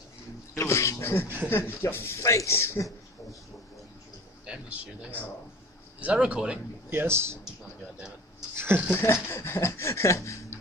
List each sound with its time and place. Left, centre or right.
0.6 s a sound: left
1.5 s speech: left
4.5 s a man's voice: centre
6.9 s speech: right
8.5 s speech: right
8.9 s speech: left